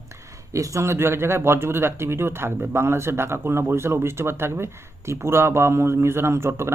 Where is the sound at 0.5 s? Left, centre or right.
Right.